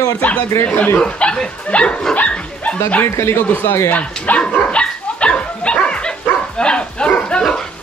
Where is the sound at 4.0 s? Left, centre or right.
Left.